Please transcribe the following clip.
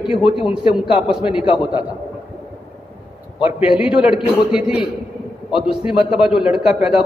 होती उनसे उनका आपस में निकाह होता था। और पहली जो लड़की होती थी और दूसरी मर्तबा जो लड़का पैदा।